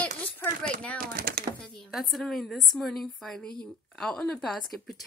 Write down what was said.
It just purred right now on the video. That's what I mean. This morning, finally, he out on a basket.